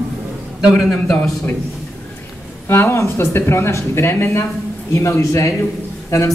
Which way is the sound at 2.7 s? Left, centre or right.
Left.